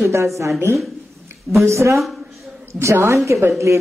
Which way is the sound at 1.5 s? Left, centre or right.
Right.